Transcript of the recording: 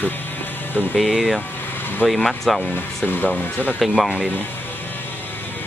Từng cái vây mắt rồng, sừng rồng rất là kênh bong lên nhé.